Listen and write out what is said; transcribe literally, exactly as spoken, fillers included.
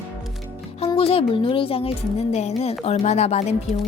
한 곳에 물놀이장을 짓는 데에는 얼마나 많은 비용이